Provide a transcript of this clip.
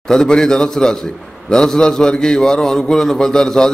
తదుపరి ధనుసు రాశి. ధనుసు రాశి వారికి ఈ వారం అనుకూలమైన ఫలితాలు.